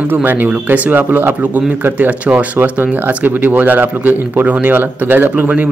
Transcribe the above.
To my new look. कैसे हो आप लोग? आप लोग उम्मीद करते हैं अच्छे और स्वस्थ होंगे। आज के वीडियो बहुत ज़्यादा आप लोग के इंपॉर्टेंट होने वाला। तो गाइस आप लोग बनी।